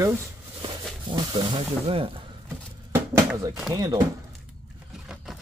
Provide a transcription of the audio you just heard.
What the heck is that? That was a candle.